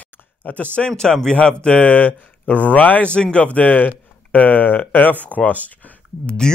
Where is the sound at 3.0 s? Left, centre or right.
Left.